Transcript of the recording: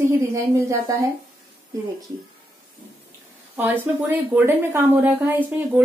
ही design मिल जाता है, ये देखिए। और इसमें पूरे गोल्डन में काम हो रखा है, इसमें ये